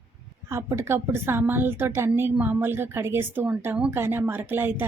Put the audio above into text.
అప్పటికప్పుడు సామాన్లతో అన్నీ మామూలుగా కడిగేస్తూ ఉంటాము, కానీ ఆ మరకలు అయితే.